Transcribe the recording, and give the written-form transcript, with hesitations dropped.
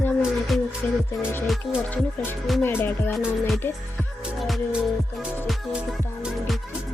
നമ്മൾ നന്നായിട്ട് മിക്സ് ചെയ്തെടുത്തതിന് ശേഷം അതിലേക്ക് കുറച്ചുകൂടി fresh cream add ചെയ്യാം കേട്ടോ. കാരണം നന്നായിട്ട് ഒരു കൺസിസ്റ്റൻസി കിട്ടാൻ വേണ്ടിയിട്ട്.